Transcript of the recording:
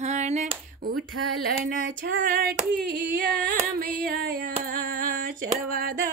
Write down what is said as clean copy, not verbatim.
उठल न छठिया मैया चरवा।